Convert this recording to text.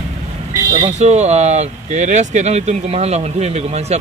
Labangso ke-arrest ke nanglitum komat lo, honthi meme komat si?